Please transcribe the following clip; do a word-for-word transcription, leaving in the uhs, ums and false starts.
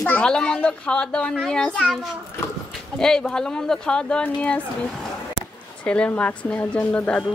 ভালো মন্দ খাবার দাবার নিয়ে আসবি, এই ভালো মন্দ খাবার দাবার নিয়ে আসবি। ছেলের মাস্ক নেওয়ার জন্য দাদু।